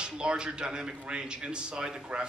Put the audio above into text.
Larger dynamic range inside the graphic.